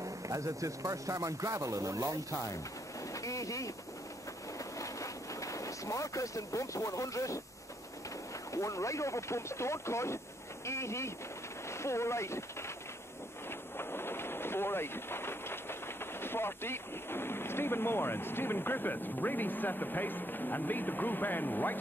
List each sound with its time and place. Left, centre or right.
0.0 s speech: right
3.1 s speech: left
4.6 s boat: left
8.5 s speech: left
13.5 s train: left
16.2 s speech: left